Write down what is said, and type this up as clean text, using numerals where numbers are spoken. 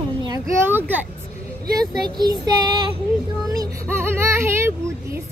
Me I grow guts, just like he said. He told me on my hair would.